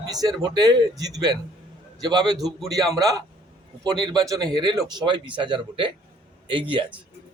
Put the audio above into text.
20-এর ভোটে জিতবেন, যেভাবে ধূপগুড়ি আমরা উপনির্বাচনে হেরে লোকসভায় 20,000 ভোটে এগিয়ে আছি।